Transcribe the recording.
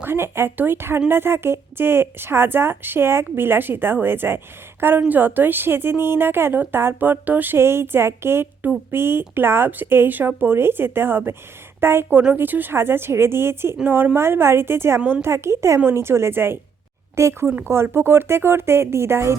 ওখানে এতই ঠান্ডা থাকে যে সাজা সে এক বিলাসিতা হয়ে যায়, কারণ যতই সেজে নিই না কেন তারপর তো সেই জ্যাকেট, টুপি, গ্লাভস এইসব পরেই যেতে হবে। তাই কোনো কিছু সাজা ছেড়ে দিয়েছি, নর্মাল বাড়িতে যেমন থাকি তেমনই চলে যাই। দেখুন, গল্প করতে করতে দিদা।